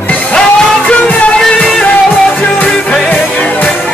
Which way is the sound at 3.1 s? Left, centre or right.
Left.